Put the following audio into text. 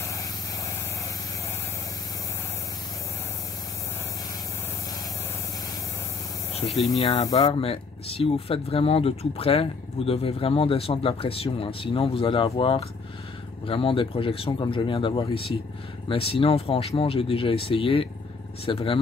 Je l'ai mis à un bar, mais si vous faites vraiment de tout près, vous devez vraiment descendre la pression, hein. Sinon, vous allez avoir vraiment des projections comme je viens d'avoir ici. Mais sinon, franchement, j'ai déjà essayé. C'est vraiment